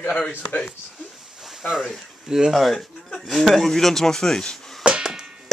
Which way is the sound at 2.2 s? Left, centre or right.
Centre.